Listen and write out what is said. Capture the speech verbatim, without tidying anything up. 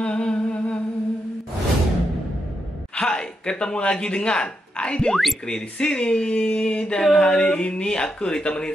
Hai, ketemu lagi dengan Aidil Fikrie di sini dan hari ini aku ditemenin.